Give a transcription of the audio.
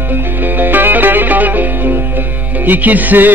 İkisi.